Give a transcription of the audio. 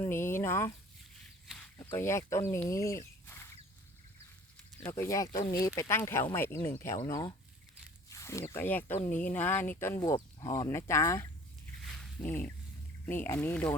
นี้เนาะ แล้วก็แยกต้นนี้ แล้วก็แยกต้นนี้ไปตั้งแถวใหม่อีกหนึ่งแถวเนาะ นี่แล้วก็แยกต้นนี้นะ นี่ต้นบวบหอมนะจ๊ะ นี่อันนี้โดน